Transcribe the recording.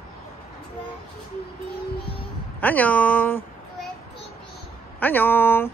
안녕. 안녕.